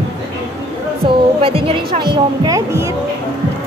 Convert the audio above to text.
So, pwede nyo rin siyang i-home credit.